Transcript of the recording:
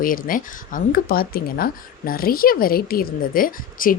போயிருந்தேன். அங்கே பார்த்தீங்கன்னா நிறைய வெரைட்டி இருந்தது. செடி.